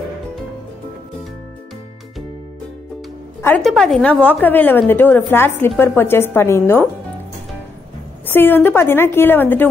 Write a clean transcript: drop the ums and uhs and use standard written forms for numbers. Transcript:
அடுத்து பார்த்தீங்கன்னா வாக்கவேல வந்துட்டு ஒரு flat slipper purchase பண்ணியிருந்தோம். ஸோ இது வந்து பார்த்தீங்கன்னா கீழே வந்துட்டு.